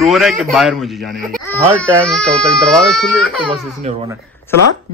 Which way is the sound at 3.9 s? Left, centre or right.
Right.